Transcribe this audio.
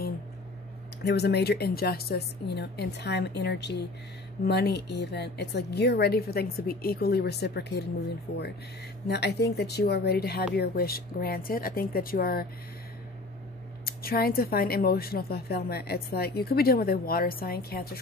There was a major injustice, you know, in time, energy, money even. It's like you're ready for things to be equally reciprocated moving forward. Now, I think that you are ready to have your wish granted. I think that you are trying to find emotional fulfillment. It's like you could be dealing with a water sign, Cancer,